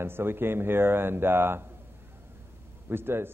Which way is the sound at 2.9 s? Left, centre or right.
Right.